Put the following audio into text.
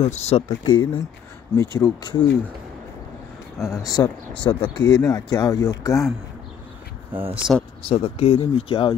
សុតគីនឹងមានជ្រូកឈឺ សុតគីនឹងអាចោយកកម្ម សុតគីនឹងមានចោ។